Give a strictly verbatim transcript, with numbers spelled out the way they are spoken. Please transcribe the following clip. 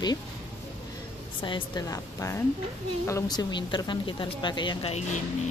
Size delapan. Kalau musim winter kan kita harus pakai yang kayak gini.